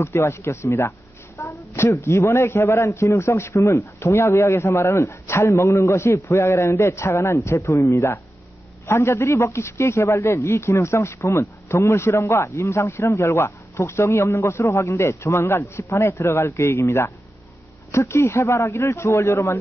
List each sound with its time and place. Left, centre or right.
0.0 s a man's voice: left